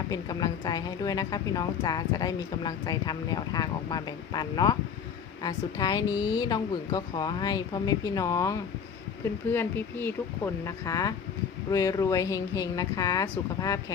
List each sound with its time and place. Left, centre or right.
0.1 s a woman's voice: centre